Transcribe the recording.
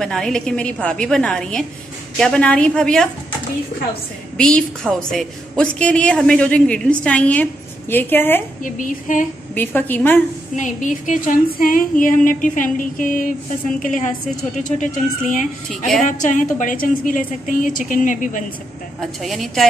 बना रही, लेकिन मेरी भाभी बना रही हैं। क्या बना रही हैं भाभी आप? बीफ खाउसे। बीफ खाउसे। उसके लिए हमें जो जो इंग्रेडिएंट्स चाहिए, ये क्या है? ये बीफ है। बीफ का कीमा? नहीं, बीफ के चंक्स हैं। ये हमने अपनी फैमिली के पसंद के लिहाज से छोटे छोटे चंक्स लिए हैं। ठीक है। अगर आप चाहें तो बड़े चंक्स भी ले सकते हैं, ये चिकन में भी बन सकता है। अच्छा, यानी चाहे।